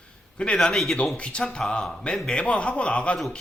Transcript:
근데 나는 이게 너무 귀찮다. 매번 하고 나와가지고.